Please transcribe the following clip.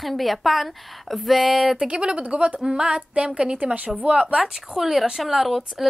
ביפן, ותגיבו לי בתגובות מה אתם קניתם השבוע, ואל תשכחו להירשם לערוץ.